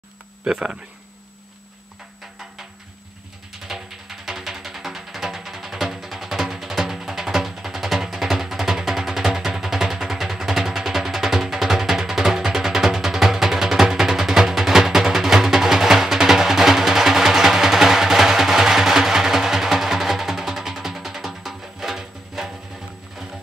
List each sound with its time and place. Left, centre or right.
0.5 s speech: centre
3.6 s music: centre